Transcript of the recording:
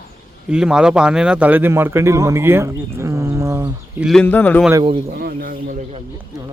ಇಲ್ಲಿ ಮಾದಪ್ಪ ಆನೆನ ತಲೆದಿ ಮಾಡ್ಕೊಂಡು ಇಲ್ಲಿ ಮನೆಗೆ ಇಲ್ಲಿಂದ ನಡುಮಲೆಗೆ ಹೋಗಿದ್ದು. ನಾಗಮಲೆಗೆ ಅಲ್ಲಿ.